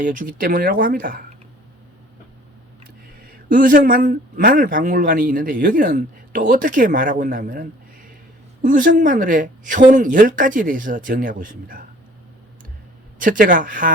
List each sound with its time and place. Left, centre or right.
0.0 s speech: right
3.2 s speech: right
13.1 s speech: right